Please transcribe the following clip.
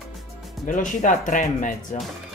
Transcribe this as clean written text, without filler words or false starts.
Velocità 3,5.